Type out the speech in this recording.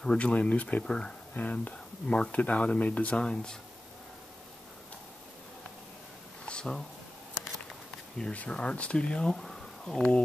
Originally a newspaper, and marked it out and made designs. So, here's her art studio. Old.